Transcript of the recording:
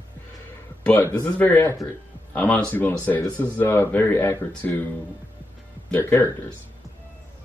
But this is very accurate. I'm honestly going to say this is very accurate to their characters.